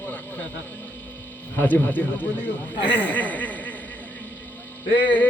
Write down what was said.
હાજી હાજી. એ.